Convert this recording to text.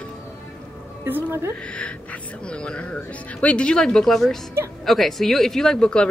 Is it not good? That's the only one of hers. Wait, did you like Booklovers? Yeah. Okay, so if you like Book Lovers,